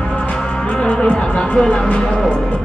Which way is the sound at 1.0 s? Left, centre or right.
Left.